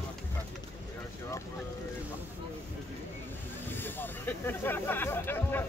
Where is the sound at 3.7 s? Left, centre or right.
Centre.